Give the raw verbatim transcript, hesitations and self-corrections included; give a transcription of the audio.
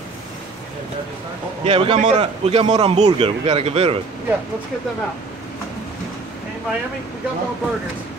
Yeah, we got more. We got more hamburger. We gotta get rid of it. Yeah, let's get them out. Hey, Miami, we got more burgers.